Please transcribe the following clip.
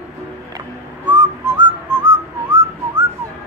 (no speech)